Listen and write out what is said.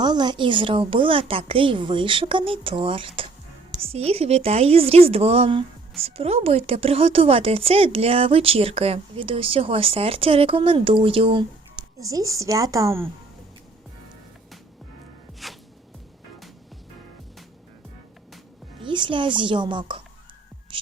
І зробила такий вишуканий торт. Всіх вітаю з Різдвом! Спробуйте приготувати це для вечірки. Від усього серця рекомендую. Зі святом! Після зйомок.